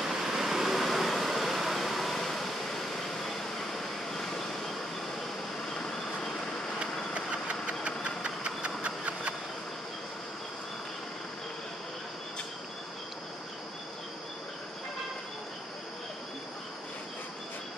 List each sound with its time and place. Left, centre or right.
0.0 s vehicle: centre
7.2 s vehicle: right